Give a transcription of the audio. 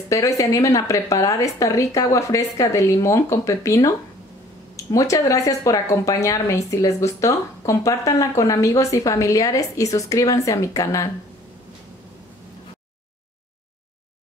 Espero y se animen a preparar esta rica agua fresca de limón con pepino. Muchas gracias por acompañarme y si les gustó, compártanla con amigos y familiares y suscríbanse a mi canal.